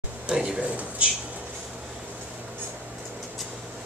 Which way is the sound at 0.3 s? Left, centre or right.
Centre.